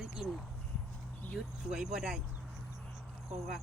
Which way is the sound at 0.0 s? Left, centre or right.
Centre.